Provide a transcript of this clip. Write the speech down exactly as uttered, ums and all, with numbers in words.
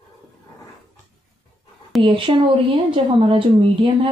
Reaction हो रही है जब हमारा जो मीडियम है।